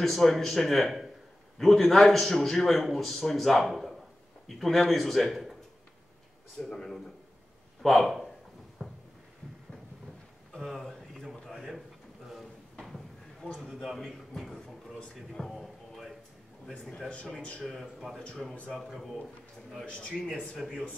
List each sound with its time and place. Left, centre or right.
0.0 s a man's voice: centre
6.6 s a man's voice: centre
8.8 s a sound: centre
10.5 s a sound: centre
17.6 s a man's voice: centre
19.8 s speech: left